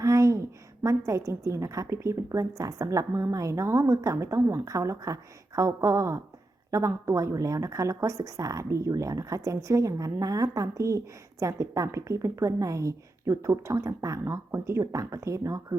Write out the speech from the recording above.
ให้มั่นใจจริง ๆนะคะ พี่ๆเพื่อนๆจ๋าสำหรับมือใหม่เนาะมือเก่าไม่ต้องห่วงเขาแล้วค่ะเขาก็ ระวังตัวอยู่แล้วนะคะ แล้วก็ศึกษาดีอยู่แล้วนะคะ แจงเชื่ออย่างนั้นนะ ตามที่แจงติดตามพี่ๆเพื่อนๆใน YouTube ช่องต่างๆเนาะคนที่อยู่ต่างประเทศเนาะคือ